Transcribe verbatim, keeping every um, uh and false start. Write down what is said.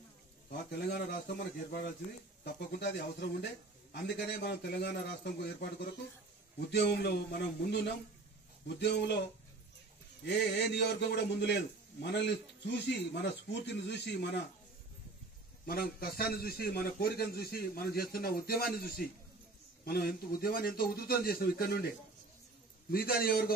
తెలంగాణ రాష్ట్రం మనకు ఏర్పడాల్సింది తప్పకుండా, అది అవసరం ఉండే. అందుకనే మనం తెలంగాణ రాష్ట్రం ఏర్పాటు కొరకు ఉద్యమంలో మనం ముందున్నాం. ఉద్యమంలో ఏ ఏ నియోజకవర్గం కూడా ముందు లేదు. మనల్ని చూసి, మన స్ఫూర్తిని చూసి, మన మన కష్టాన్ని చూసి, మన కోరికను చూసి, మనం చేస్తున్న ఉద్యమాన్ని చూసి, మనం ఎంత ఉద్యమాన్ని ఎంతో ఉధృతం చేసినాం ఇక్కడ నుండే. మిగతా నియోజకవర్గ.